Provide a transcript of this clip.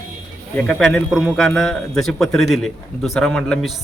एका पॅनेल प्रमुखानं जसे पत्रे दिले, दुसरा म्हटला मी.